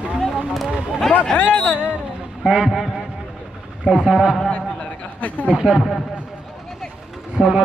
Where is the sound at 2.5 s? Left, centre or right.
Centre.